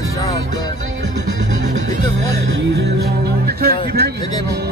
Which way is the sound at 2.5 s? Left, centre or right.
Right.